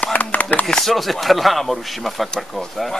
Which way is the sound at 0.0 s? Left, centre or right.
Left.